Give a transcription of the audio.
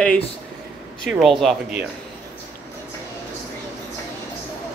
Case, she rolls off again.